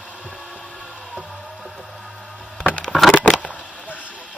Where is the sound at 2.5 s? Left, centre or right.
Left.